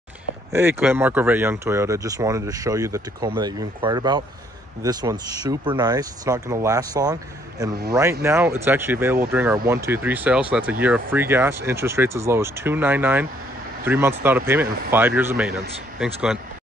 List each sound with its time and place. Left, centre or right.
0.5 s speech: centre